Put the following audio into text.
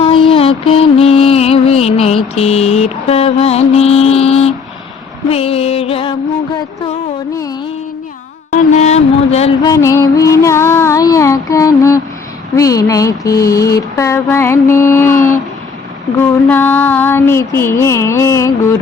விநாயகனே வினை தீர்ப்பவனே, வேழமுகத்தோனே ஞான முதல்வனே விநாயகனே வினை தீர்ப்பவனே, குணாநிதியே. குரு.